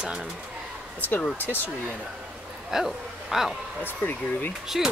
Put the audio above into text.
On them. It's got a rotisserie in it. Oh, wow. That's pretty groovy. Shoot.